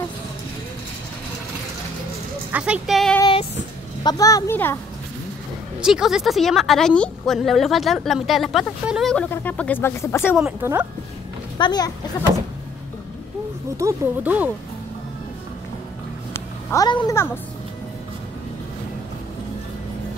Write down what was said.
Aceites. Papá, mira. Chicos, esta se llama Arañi. Bueno, le falta la mitad de las patas, pero lo voy a colocar acá para que se pase un momento, ¿no? Va, mira, está fácil. Botó, botó. Ahora, ¿dónde vamos?